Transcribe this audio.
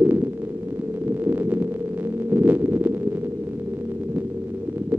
(no speech)